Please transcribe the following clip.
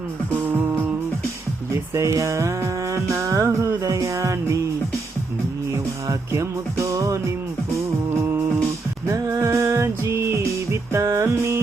నింపు. యేసయ్యా, నా హృదయాన్ని నీ వాక్యముతో నింపు. నా జీవితాన్ని.